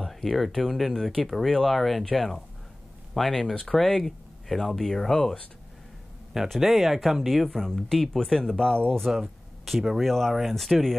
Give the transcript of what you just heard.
You're tuned into the Keep It Real RN channel. My name is Craig, and I'll be your host. Now today I come to you from deep within the bowels of Keep It Real RN Studio.